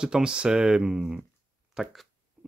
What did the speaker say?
Tom se tak.